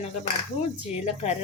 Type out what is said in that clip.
శనగపప్పు, జీలకర్ర.